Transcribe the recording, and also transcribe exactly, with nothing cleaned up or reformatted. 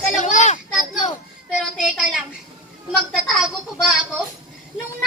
Dalawa, tatlo. Pero teka lang, magtatago pa ba ako? Nung